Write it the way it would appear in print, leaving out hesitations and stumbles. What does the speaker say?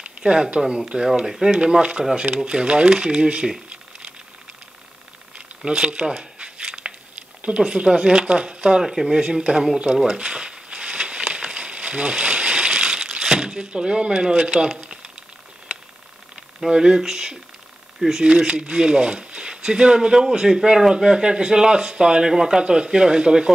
Mikähän toi muuten oli? Grillimakkara siinä lukee vain 99. No tutustutaan siihen tarkemmin, ei siinä mitään muuta luekaan. No. Sitten oli omenoita. Noin 1,99 kilo. Sitten oli muuten uusia perunoita, mä kerkesin lastaa ennen kuin mä katsoin, että kilohinta oli.